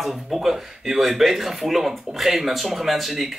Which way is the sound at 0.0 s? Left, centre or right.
Centre.